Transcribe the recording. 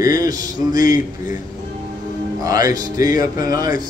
Is sleeping. I stay up and I